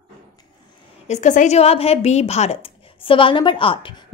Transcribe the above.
इसका सही जवाब है बी भारत। सवाल नंबर 8।